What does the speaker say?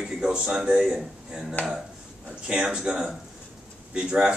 Ago Sunday, and Cam's going to be drafted.